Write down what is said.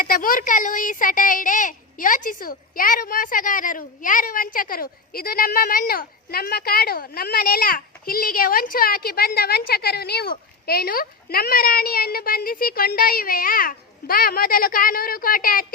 ಮೂರ್ಖ ಲೂಯಿ ಸಟೈಡೆ, ಯೋಚಿಸು. ಯಾರು ಮೋಸಗಾರರು, ಯಾರು ವಂಚಕರು? ಇದು ನಮ್ಮ ಮಣ್ಣು, ನಮ್ಮ ಕಾಡು, ನಮ್ಮ ನೆಲ. ಇಲ್ಲಿಗೆ ಹೊಂಚು ಹಾಕಿ ಬಂದ ವಂಚಕರು ನೀವು. ಏನು, ನಮ್ಮ ರಾಣಿಯನ್ನು ಬಂಧಿಸಿ ಕೊಂಡೊಯ್ಯುವೆಯಾ? ಬಾ, ಮೊದಲು ಕಾನೂರು ಕೋಟೆ.